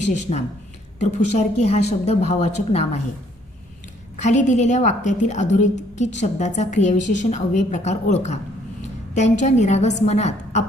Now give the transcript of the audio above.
विशेष नाम. तर फुशारकी हा शब्द भाववाचक नाम आहे. खाली दिलेल्या वाक्यातील अधोरेखित शब्दाचा क्रियाविशेषण अव्यय प्रकार ओळखा. त्यांच्या निरागस मनात.